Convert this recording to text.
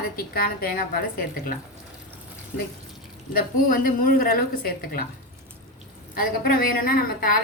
அது திக்கான தேங்காய் பால் சேர்த்துக்கலாம். இந்த பூ வந்து மூழ்கிற அளவுக்கு சேர்த்துக்கலாம். அதுக்கப்புறம் வேணும்னா நம்ம தாளி.